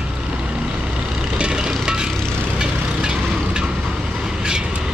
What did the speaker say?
(no speech)